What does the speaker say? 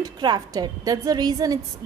Crafted. That's the reason it's